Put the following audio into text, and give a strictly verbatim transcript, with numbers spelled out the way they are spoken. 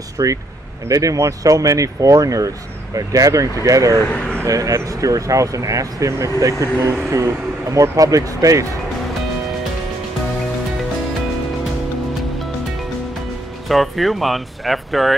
Street, and they didn't want so many foreigners uh, gathering together uh, at Stuart's house, and asked him if they could move to a more public space. So a few months after